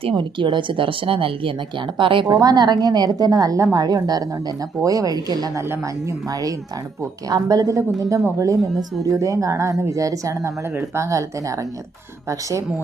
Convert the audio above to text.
മുനിക്ക് ഇവിടെ വെച്ച് ദർശനം നൽകി എന്നൊക്കെയാണ് പറയുന്നത്. പോകാൻ ഇറങ്ങിയ നേരത്തെ തന്നെ നല്ല മഴയുണ്ടായിരുന്നതുകൊണ്ട് തന്നെ പോയ വഴിക്കെല്ലാം നല്ല മഞ്ഞും മഴയും തണുപ്പും ഒക്കെ. അമ്പലത്തിലെ കുന്നിന്റെ മുകളിൽ നിന്ന് സൂര്യോദയം കാണാമെന്ന് വിചാരിച്ചാണ് നമ്മൾ വെളുപ്പാങ്കാലത്ത് തന്നെ ഇറങ്ങിയത്. പക്ഷേ